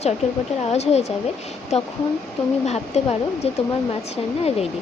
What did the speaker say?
চটর পটর আওয়াজ হয়ে যাবে, তখন তুমি ভাবতে পারো যে তোমার মাছ রান্না রেডি।